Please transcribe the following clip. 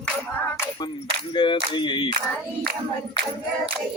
தங்கதையை.